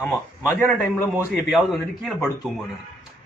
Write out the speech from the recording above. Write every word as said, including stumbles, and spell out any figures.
ஆமாம், மத்தியான டைமில் மோஸ்ட்லி எப்பயாவது வந்துட்டு கீழே படுத்து தூங்குவேன் நான்.